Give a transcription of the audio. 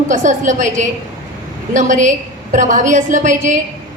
कसं असलं पाहिजे? नंबर 1, प्रभावी असलं पाहिजे.